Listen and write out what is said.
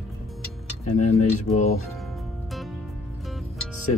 And then these will sit